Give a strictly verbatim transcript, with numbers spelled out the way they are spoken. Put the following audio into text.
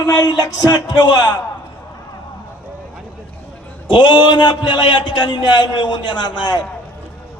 नाही, लक्षात ठेवा. कोण आपल्याला या ठिकाणी न्याय मिळवून देणार नाही.